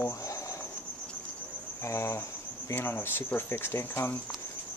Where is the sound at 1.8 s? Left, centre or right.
Left.